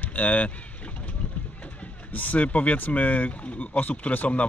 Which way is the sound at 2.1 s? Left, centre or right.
Left.